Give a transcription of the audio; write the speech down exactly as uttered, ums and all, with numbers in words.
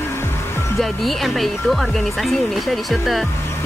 Jadi M P I itu organisasi Indonesia di Schutte.